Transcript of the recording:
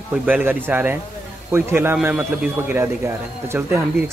कोई बैलगाड़ी से आ रहे हैं, कोई ठेला में मतलब 20 रुपये किराया दे के आ रहे हैं। तो चलते हैं हम भी।